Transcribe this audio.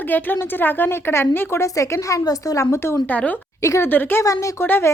గేట్లో నుంచి రాగానే ఇక్కడ అన్ని కూడా సెకండ్ హ్యాండ్ వస్తువులు అమ్ముతూ ఉంటారు. ఇక్కడ దొరికేవన్నీ కూడా.